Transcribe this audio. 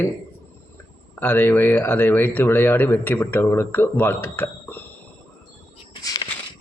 அதை வைத்து விளையாடி வெற்றி பெற்றவர்களுக்கு வாழ்த்துக்கள்.